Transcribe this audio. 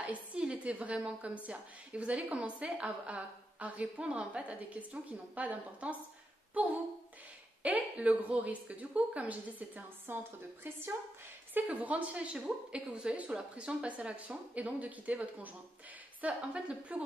Et s'il était vraiment comme ça? Et vous allez commencer à répondre en fait à des questions qui n'ont pas d'importance pour vous. Et le gros risque du coup, comme j'ai dit, c'était un centre de pression, c'est que vous rentriez chez vous et que vous soyez sous la pression de passer à l'action et donc de quitter votre conjoint. Ça, en fait, le plus gros